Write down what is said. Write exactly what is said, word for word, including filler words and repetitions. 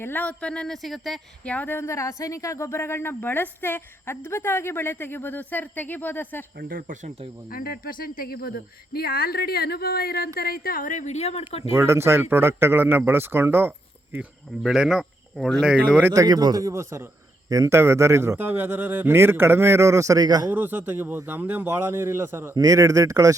ಎಲ್ಲ ಉತ್ಪನ್ನನೂ ಸಿಗುತ್ತೆ. ಯಾವುದೇ ಒಂದು ರಾಸಾಯನಿಕ ಗೊಬ್ಬರಗಳನ್ನ ಬಳಸದೆ ಅದ್ಭುತವಾಗಿ ಬೆಳೆ ತೆಗಿಬೋದು ಸರ್. ತೆಗಿಬೋದಾ sir? Hundred percent ತೆಗಿಬೋದು. ಹಂಡ್ರೆಡ್ ಪರ್ಸೆಂಟ್ ತೆಗಿಬೋದು. ನೀವು ಆಲ್ರೆಡಿ ಅನುಭವ ಇರೋಂಥ ರೈತ, ಅವರೇ ವಿಡಿಯೋ ಮಾಡ್ಕೊಟ್ಟು. ಗೋಲ್ಡನ್ ಸಾಯಿಲ್ ಪ್ರಾಡಕ್ಟ್ಗಳನ್ನು ಬಳಸ್ಕೊಂಡು ಈ ಬೆಳೆನ ಒಳ್ಳೆ ಇಳುವರಿ ತೆಗಿಬೋದು. ತೆಗಿಬೋದು ಸರ್. ಎಂಥ ವೆದರ್ ಇದ್ರು. ಎಂಥ ವೆದರ್. ನೀರು ಕಡಿಮೆ ಇರೋರು ಸರ್ ಈಗ? ಅವರು ಸಹ ತೆಗಿಬೋದು. ನಮ್ದೇನ್ ಭಾಳ ನೀರಿಲ್ಲ ಸರ್. ನೀರು ಹಿಡ್ದಿಟ್ಕೊಳ್ಳೋ.